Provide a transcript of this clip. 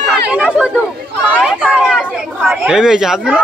Heavy হয়েছে হাত।